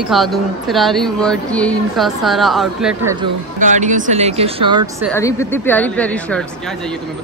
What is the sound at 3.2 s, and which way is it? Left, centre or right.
Speech, centre.